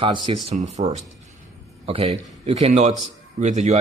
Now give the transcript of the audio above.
System first. Okay, you cannot read the